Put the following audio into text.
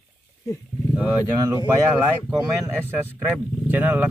Jangan lupa ya like, comment, and subscribe channel.